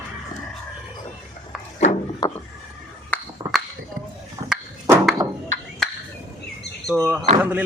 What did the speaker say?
তো আলহামদুলিল্লাহ।